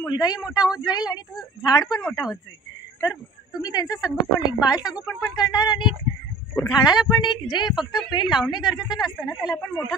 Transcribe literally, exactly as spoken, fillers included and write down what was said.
मुलगाही मोठा होत जाईल आणि तो झाड पण मोठा होत जाईल. तर तुम्ही त्यांचं संगोपन, एक बाल संगोपन पण करणार आणि एक झाडाला पण एक, जे फक्त पेड लावणे गरजेचं नसतं ना, त्याला पण मोठं.